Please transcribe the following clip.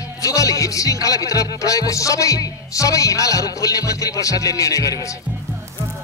जुगल him श्रृङ्खलाभित्र रहेको सबै हिमालहरू खोल्ने मन्त्री परिषदले निर्णय गरेको छ।